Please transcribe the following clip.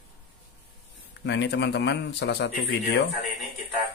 Nah, ini teman-teman salah satu video. Kali ini kita